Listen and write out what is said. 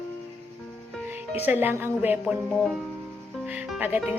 Isa lang ang weapon mo pagdating.